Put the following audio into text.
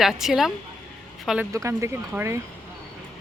যাচ্ছিলাম ফলের দোকান থেকে ঘরে।